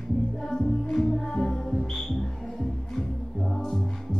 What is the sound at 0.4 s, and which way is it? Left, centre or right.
Music, centre.